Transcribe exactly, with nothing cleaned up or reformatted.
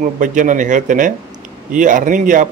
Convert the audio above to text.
ಬಗ್ಗೆ ನಾನು ಹೇಳ್ತೇನೆ. ಈ ಅರ್ನಿಂಗ್ ಆ್ಯಪ್.